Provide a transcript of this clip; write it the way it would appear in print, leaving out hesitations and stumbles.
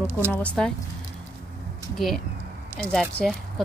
কোন অবস্থায় গিয়ে যাচ্ছে।